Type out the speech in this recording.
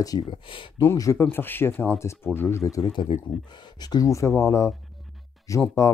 Donc je vais pas me faire chier à faire un test pour le jeu, je vais être honnête avec vous. Ce que je vous fais voir là, j'en parle.